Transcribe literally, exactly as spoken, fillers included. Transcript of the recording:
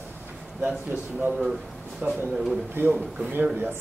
That's just another, something that would appeal to the community.